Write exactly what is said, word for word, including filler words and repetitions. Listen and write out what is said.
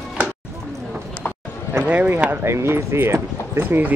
And here we have a museum. This museum